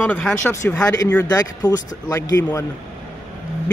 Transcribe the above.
Of hand traps you've had in your deck post like game one.